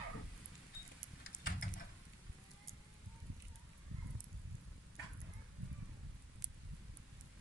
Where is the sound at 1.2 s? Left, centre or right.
Left.